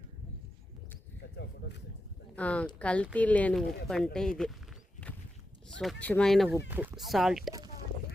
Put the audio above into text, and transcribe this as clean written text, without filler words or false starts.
కల్తీ లేని ఉప్పు అంటే ఇది స్వచ్ఛమైన ఉప్పు, సాల్ట్.